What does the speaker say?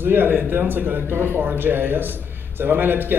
À l'interne, c'est Collector for ArcGIS. C'est vraiment l'application.